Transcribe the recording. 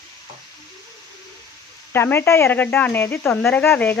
టమాటా ఎర్రగడ్డ అనేది తొందరగా వేగాలి.